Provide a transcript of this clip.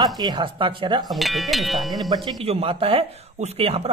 के हस्ताक्षर अंगूठे के निशान, यानी बच्चे की जो माता है उसके यहाँ पर।